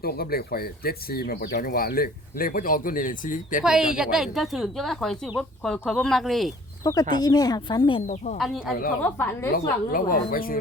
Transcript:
ตรงกับเลขข่อย74แม่นบ่เจ้าจังว่าเลขบ่จะออกตัวนี้47 ข่อยอยากได้จะถือจะว่าข่อยซื้อบ่ข่อยบ่มักเลข ปกติอีแม่หักฝันแม่นบ่พ่อ อันนี้เขาบ่ฝันเลยช่วงนึง เราเว้าไปซื้อ